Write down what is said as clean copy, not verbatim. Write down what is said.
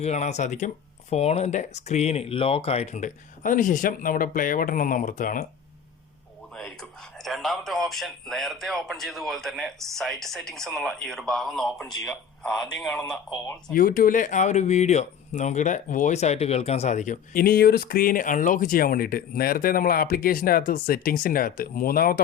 കാണാൻ സാധിക്കും, ഫോണിന്റെ സ്ക്രീന് ലോക്ക് ആയിട്ടുണ്ട്. അതിനുശേഷം നമ്മുടെ പ്ലേ ബട്ടൺ ഒന്ന് അമർത്തുകയാണ്, പോകുന്നതായിരിക്കും. രണ്ടാമത്തെ ഓപ്ഷൻ നേരത്തെ ഓപ്പൺ ചെയ്തതുപോലെ തന്നെ സൈറ്റ് സെറ്റിംഗ്സ് എന്നുള്ള ഈ ഒരു ഭാഗം ഒന്ന് ഓപ്പൺ ചെയ്യുക. ആദ്യം കാണുന്ന ഓൾ യൂട്യൂബിലെ ആ ഒരു വീഡിയോ നമുക്കിവിടെ വോയിസ് ആയിട്ട് കേൾക്കാൻ സാധിക്കും. ഇനി ഈ ഒരു സ്ക്രീൻ അൺലോക്ക് ചെയ്യാൻ വേണ്ടിയിട്ട് നേരത്തെ നമ്മൾ ആപ്ലിക്കേഷന്റെ അകത്ത് സെറ്റിങ്സിന്റെ അകത്ത് മൂന്നാമത്തെ